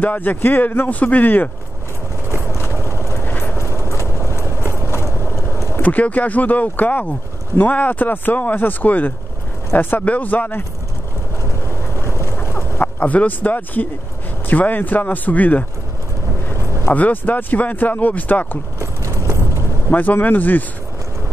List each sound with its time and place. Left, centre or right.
0.0 s speech: left
2.5 s vehicle: left
2.9 s vehicle: right
3.3 s clip-clop: left
3.6 s clip-clop: right
4.3 s clip-clop: left
4.9 s vehicle: left
5.8 s speech: left
12.2 s a sound: left
12.8 s speech: left
16.9 s speech: left
18.8 s clip-clop: right
19.9 s speech: left